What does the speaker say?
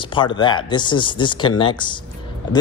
Part of that. This connects.